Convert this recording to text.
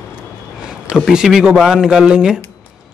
तो पीसीबी को बाहर निकाल लेंगे।